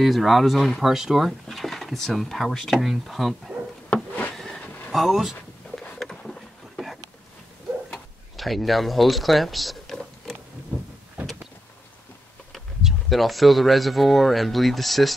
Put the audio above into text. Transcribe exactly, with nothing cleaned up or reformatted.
Or AutoZone parts store. Get some power steering pump hose. Put it back. Tighten down the hose clamps. Then I'll fill the reservoir and bleed the system.